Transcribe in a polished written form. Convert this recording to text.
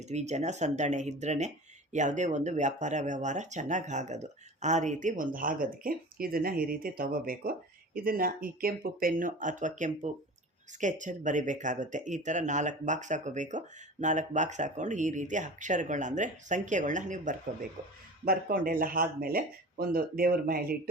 ಈ ಜನ ಸಂದಣಿ ಇದ್ರೇ ಯಾವುದೇ ಒಂದು ವ್ಯಾಪಾರ ವ್ಯವಹಾರ ಚೆನ್ನಾಗಿ ಆಗೋದು. ಆ ರೀತಿ ಒಂದು ಆಗೋದಕ್ಕೆ ಇದನ್ನು ಈ ರೀತಿ ತಗೋಬೇಕು. ಇದನ್ನು ಈ ಕೆಂಪು ಪೆನ್ನು ಅಥವಾ ಕೆಂಪು ಸ್ಕೆಚ್ಚಲ್ಲಿ ಬರಿಬೇಕಾಗುತ್ತೆ. ಈ ಥರ 4 ಬಾಕ್ಸ್ ಹಾಕೋಬೇಕು. 4 ಬಾಕ್ಸ್ ಹಾಕ್ಕೊಂಡು ಈ ರೀತಿ ಅಕ್ಷರಗಳನ್ನ ಅಂದರೆ ಸಂಖ್ಯೆಗಳನ್ನ ನೀವು ಬರ್ಕೋಬೇಕು. ಬರ್ಕೊಂಡೆಲ್ಲ ಆದಮೇಲೆ ಒಂದು ದೇವ್ರ ಮನೇಲಿಟ್ಟು.